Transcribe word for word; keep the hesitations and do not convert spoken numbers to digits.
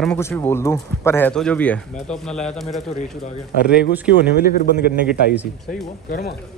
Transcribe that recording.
मैं कुछ भी बोल दूं पर है तो जो भी है। मैं तो अपना लाया था, मेरा तो रेच उड़ा गया। अरे उसकी होने वाली फिर बंद करने की टाई सी। सही हुआ कर्मा।